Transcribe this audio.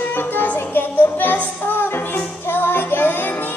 Doesn't get the best of me till I get in the